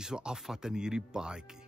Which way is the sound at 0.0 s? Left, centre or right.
Centre.